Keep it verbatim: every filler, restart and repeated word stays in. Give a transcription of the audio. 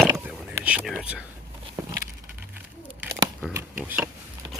Де вони відчиняються? Ага, ось.